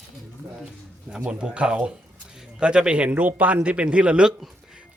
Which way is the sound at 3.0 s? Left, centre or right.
Right.